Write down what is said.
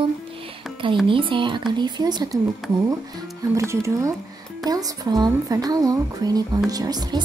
Kali ini saya akan review satu buku yang berjudul Tales from Fern Hollow, Granny Pouncer's.